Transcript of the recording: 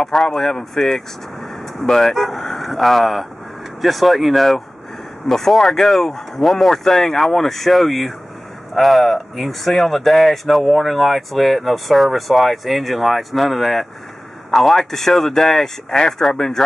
I'll probably have them fixed, but just let you know. Before I go, one more thing I want to show you. You can see on the dash, no warning lights lit, no service lights, engine lights, none of that. I like to show the dash after I've been driving.